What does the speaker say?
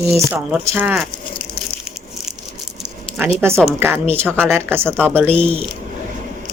มีสองรสชาติ อันนี้ผสมกันมีช็อกโกแลตกับสตรอเบอรี่